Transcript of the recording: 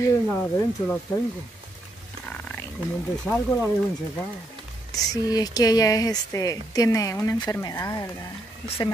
Adentro la tengo. Ay, como donde salgo la dejo encerrada. Sí, es que ella es, tiene una enfermedad, ¿verdad? Usted me